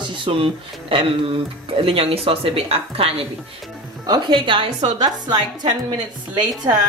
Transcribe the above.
Si sun liñongi soose bi ak kaani bi. Okay guys, so that's like 10 minutes later.